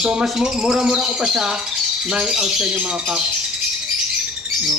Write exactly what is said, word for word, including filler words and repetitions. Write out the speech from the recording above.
So mas mu- mura-mura ko pa siya may out sa inyo mga paps. No?